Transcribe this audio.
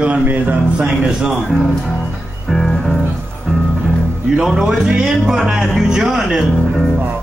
Join me as I sing this song. You don't know what you're in for now if you join this.